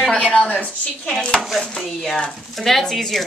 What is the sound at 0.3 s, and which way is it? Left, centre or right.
Speech, left.